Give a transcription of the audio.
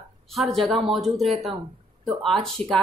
हर जगह मौजूद रहता हूँ, तो आज शिकार।